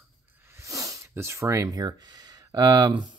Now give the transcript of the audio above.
This frame here.